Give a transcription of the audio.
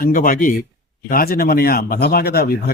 ಅಂಗವಾಗಿ ಗಾಜಿನ ಮನೆಯ ಬಲಭಾಗದ ವಿಭಾಗ.